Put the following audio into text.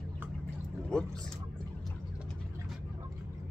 Whoops.